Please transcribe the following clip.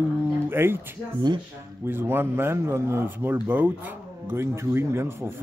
8 with one man on a small boat going to England for.